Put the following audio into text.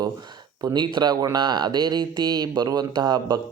ಪುನೀತರಾಗೋಣ. ಅದೇ ರೀತಿ ಬರುವಂತಹ.